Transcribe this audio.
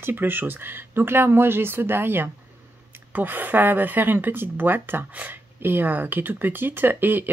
Multiples choses. Donc là, moi j'ai ce die pour faire une petite boîte et qui est toute petite, et